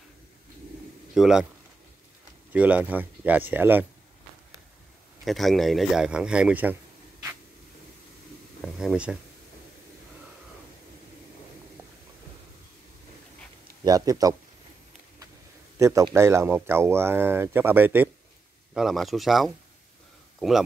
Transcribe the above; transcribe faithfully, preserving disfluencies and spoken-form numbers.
Chưa lên. Chưa lên thôi, và sẽ lên. Cái thân này nó dài khoảng hai mươi xăng ti mét. Khoảng hai mươi xăng ti mét. Và tiếp tục. Tiếp tục đây là một chậu chớp a bê tiếp. Đó là mã số sáu. Cũng là